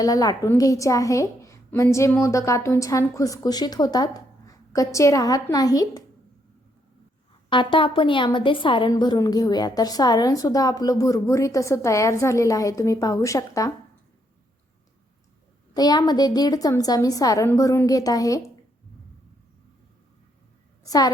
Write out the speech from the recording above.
लाटून घ्यायचे आहे, म्हणजे मोदकातून छान खुसखुशीत होतात, कच्चे राहत नाहीत. आता आपण यामध्ये सारण भरून घेऊया. तर सारणसुद्धा आपलं भुरभुरीत असं तयार झालेलं आहे, तुम्ही पाहू शकता. तर यामध्ये 1.5 चमचा मी सारण भरून घेत आहे. सारण.